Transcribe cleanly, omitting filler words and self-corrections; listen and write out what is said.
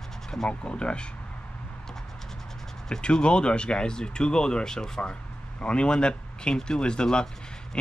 Come on, Gold Rush. The two Gold Rush, guys. The two Gold Rush so far. The only one that came through is the luck.